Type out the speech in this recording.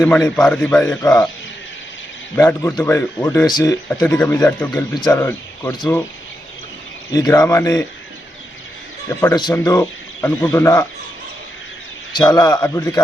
మణి పార్వతీబాయి యొక్క బ్యాట్ గుర్తుపై ఓటు వేసి అత్యధిక మెజార్టీతో గెలిపించాలని కోరుతూ, ఈ గ్రామాన్ని ఎప్పటి సొందు అనుకుంటున్నా చాలా అభివృద్ధి.